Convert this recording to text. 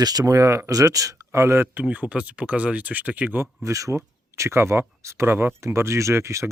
Jeszcze moja rzecz, ale tu mi chłopacy pokazali coś takiego, wyszło. Ciekawa sprawa, tym bardziej, że jakieś tak.